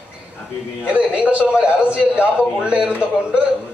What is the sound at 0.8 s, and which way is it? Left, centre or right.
A man's voice, right.